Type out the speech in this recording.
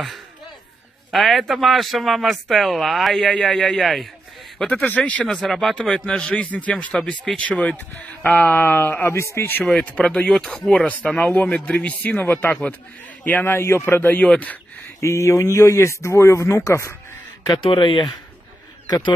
А это Маша, мама Стелла. Ай-яй-яй-яй-яй. Вот эта женщина зарабатывает на жизнь тем, что обеспечивает, продает хворост. Она ломит древесину вот так вот, и она ее продает. И у нее есть двое внуков, которые